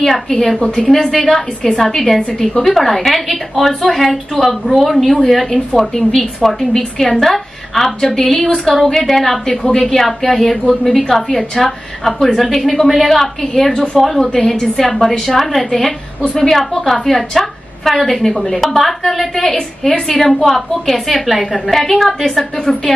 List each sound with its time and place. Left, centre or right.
0.0 s a woman's voice: centre
0.6 s a woman's voice: left
1.1 s a woman's voice: centre